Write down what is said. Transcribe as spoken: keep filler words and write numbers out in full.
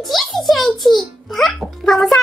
Disse, gente. Vamos.